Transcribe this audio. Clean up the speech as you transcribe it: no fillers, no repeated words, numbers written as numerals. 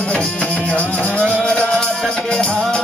रात के।